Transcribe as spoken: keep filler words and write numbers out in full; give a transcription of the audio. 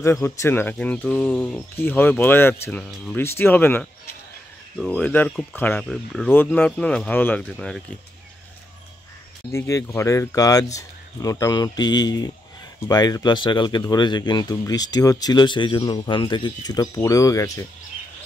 হচ্ছে না, কিন্তু কি হবে বলা যাচ্ছে না, বৃষ্টি হবে না তো ওয়েদার খুব খারাপ, রোদ না উঠলে না ভালো লাগছে না আর কি। এদিকে ঘরের কাজ মোটামুটি বাইরের প্লাস্টার কালকে ধরেছে, কিন্তু বৃষ্টি হচ্ছিল সেই জন্য ওখান থেকে কিছুটা পড়েও গেছে।